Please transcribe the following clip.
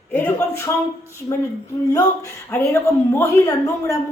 এরকম মানে লোক আর এরকম মহিলা নোংরা।